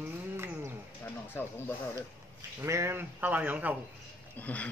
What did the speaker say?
ว่าน้องเศร้าผมบ่เศร้าเด้อ แม่น ถ้าว่าหยังเศร้า